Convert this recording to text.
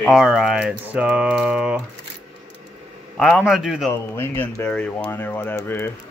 Alright, so I'm gonna do the lingonberry one or whatever.